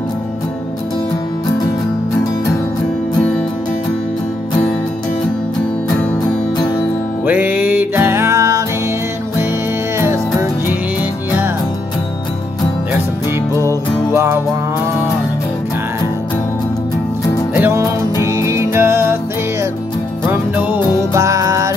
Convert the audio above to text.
Way down in West Virginia, there's some people who are one of a kind. They don't need nothing from nobody.